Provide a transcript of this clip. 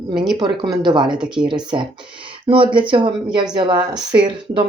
Мені порекомендували такий рецепт. Ну, а для цього я взяла сир.